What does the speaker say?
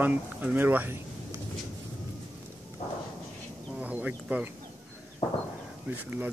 المروحي. الله أكبر. ريف.